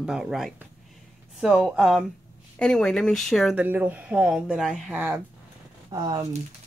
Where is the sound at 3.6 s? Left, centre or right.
Right; by 4.8 s centre.